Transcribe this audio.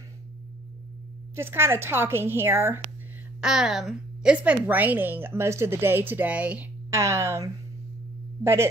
Just kind of talking here. It's been raining most of the day today. But